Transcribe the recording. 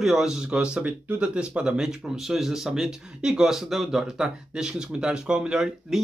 Curiosos, gostam de saber tudo antecipadamente, promoções, lançamento e gosta da Eudora, tá? Deixe aqui nos comentários qual a melhor linha.